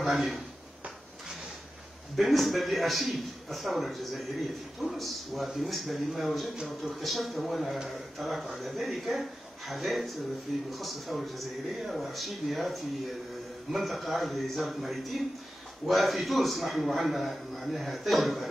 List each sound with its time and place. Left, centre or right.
0.0 s a man's voice: centre
2.1 s a man's voice: centre